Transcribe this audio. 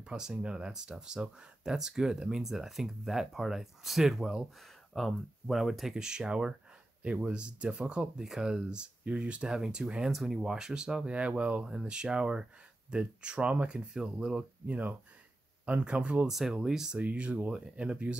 Pussing, none of that stuff. So that's good. That means that I think that part I did well. When I would take a shower, it was difficult because you're used to having two hands when you wash yourself. Yeah, well, in the shower, the trauma can feel a little, uncomfortable to say the least. So you usually will end up using